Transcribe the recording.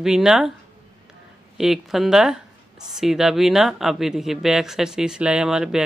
बीना, एक फंदा सीधा बीना। अब ये देखिए बैक साइड से सिलाई हमारे बैक।